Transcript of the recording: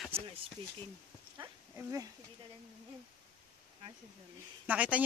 Speaking. Nakita niyo.